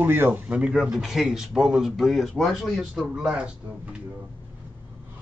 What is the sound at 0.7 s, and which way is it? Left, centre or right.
Speech, centre.